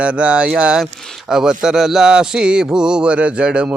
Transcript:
राया अवतरलासी भूवर जड.